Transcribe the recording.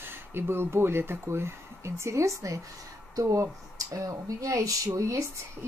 и был более такой интересный, то у меня еще есть.